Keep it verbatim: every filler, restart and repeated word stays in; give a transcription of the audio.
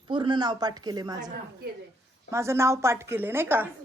पूर्ण नाव पाठ केले माझं. माझं नाव पाठ केले नाही का?